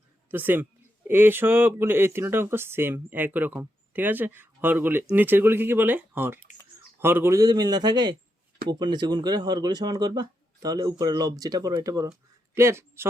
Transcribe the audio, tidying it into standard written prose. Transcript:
তো সেম এই সবগুলো, এই তিনটা অঙ্ক সেম একই রকম, ঠিক আছে? হরগুলি নিচেরগুলি কি কি বলে? হর। হরগুলি যদি মিল না থাকে, উপর নিচে গুণ করে হরগুলি সমান করবা, তাহলে উপরে লব যেটা বড় এটা বড়। ক্লিয়ার?